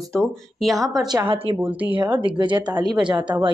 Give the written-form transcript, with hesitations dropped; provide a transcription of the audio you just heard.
दोस्तों यहाँ पर चाहत ये बोलती है और दिग्विजय ताली बजाता हुआ।